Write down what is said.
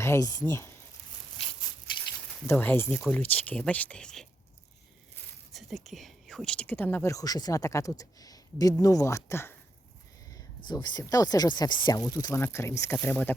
Довгезні. Довгезні колючки, бачите, які? Це такі. І хоч тільки там наверху щось вона така тут біднувата. Зовсім. Та оце ж оця вся, отут вона кримська, треба так.